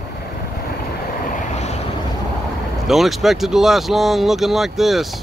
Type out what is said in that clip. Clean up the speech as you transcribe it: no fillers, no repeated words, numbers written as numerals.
Don't expect it to last long looking like this.